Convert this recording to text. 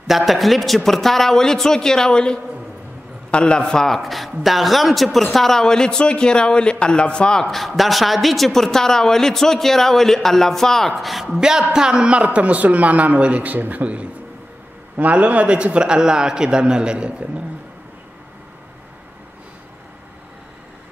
دا تکلیف چې پر تا راولي څوک یې راولي؟ الله پاک. دا غم چې پر تا راولي څوک یې راولي؟ الله پاک. دا شادي چې پر تا راولي څوک یې راولي؟ الله پاک. بیا تا نمر ته مسلمانان ولې کښېنولي؟ معلومه ده چې پر الله عقیده نه لري که نه.